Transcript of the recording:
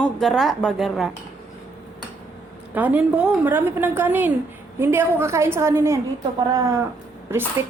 Gara, bagara. Kanin ba? Oh, marami pa ng kanin. Hindi ako kakain sa kanin na yan dito para respect.